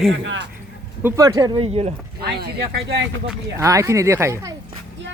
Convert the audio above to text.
ઉપર ઠેઠ વહી ગયેલો. અહીંથી દેખાય જો, અહીંથી બબલિયા. હા, અહીંથી નહીં દેખાય.